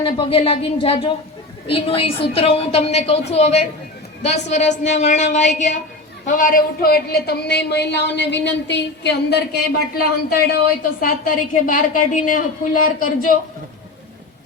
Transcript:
પગે લાગીને જાજો. ઈનું ઈ સૂત્ર હું તમને કહું છું. હવે 10 વર્ષના વાણા વાઈ ગયા. સવારે ઉઠો એટલે તમને મહિલાઓને વિનંતી કે અંદર ક્યાંય બાટલા હંતાડ્યા હોય તો 7 તારીખે બહાર કાઢીને ફુલહાર કરજો.